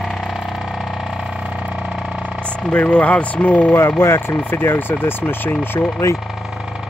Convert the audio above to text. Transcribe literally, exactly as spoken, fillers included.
We will have some more uh, working videos of this machine shortly.